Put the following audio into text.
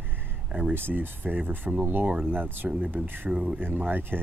and receives favor from the Lord. And that's certainly been true in my case.